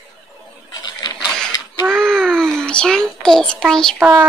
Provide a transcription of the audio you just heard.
Wow, cantik SpongeBob.